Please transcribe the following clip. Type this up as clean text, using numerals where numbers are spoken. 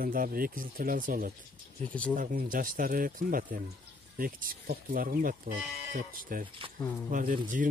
Дагы бир 2 жыл төлөй алса болот. 2 жыл. Мунун жаштары кымбат эми. Эки тиш токтулар кымбат болот, төрт тиштер. Булар эми.